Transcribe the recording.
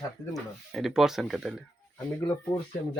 ছাড়তে দেবো না। এটি পড়ছেন কে তাইলে? আমি এগুলো পড়ছি, আমি।